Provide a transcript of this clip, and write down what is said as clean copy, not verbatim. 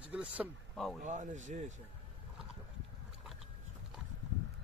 تجلس تم. أنا جيت.